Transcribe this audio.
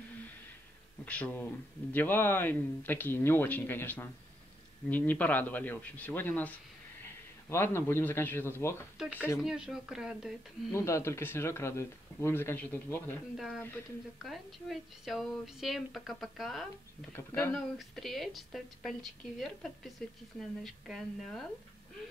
Так что дела такие не очень, конечно. Не порадовали, в общем, сегодня нас. Ладно, будем заканчивать этот влог. Только снежок радует. Ну да, только снежок радует. Будем заканчивать этот влог, да? Да, будем заканчивать. Все, всем пока-пока. Пока-пока. До новых встреч. Ставьте пальчики вверх, подписывайтесь на наш канал.